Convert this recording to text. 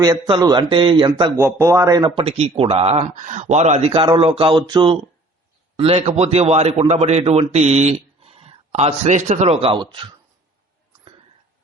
వేత్తలు అంటే ఎంత గొప్పవారైనప్పటికీ కూడా వారు అధికారంలో కావచ్చు, లేకపోతే వారికి ఉండబడేటువంటి ఆ శ్రేష్టతలో కావచ్చు.